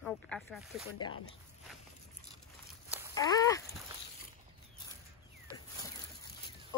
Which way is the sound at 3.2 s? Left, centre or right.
Centre.